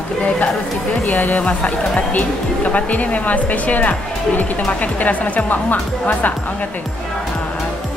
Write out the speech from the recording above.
Kedai Kak Ros kita, dia ada masak ikan patin. Ikan patin ni memang special lah. Bila kita makan, kita rasa macam mak-mak masak, orang kata.